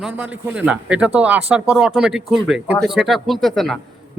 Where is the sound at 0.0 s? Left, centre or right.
Centre.